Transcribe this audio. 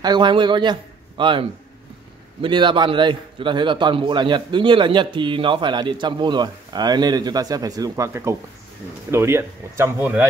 2020 các bác nhé. Rồi, Made in Japan ở đây chúng ta thấy là toàn bộ là Nhật. Đương nhiên là Nhật thì nó phải là điện 100V rồi. Đấy, nên là chúng ta sẽ phải sử dụng qua cái cục đổi điện 100V ở đây.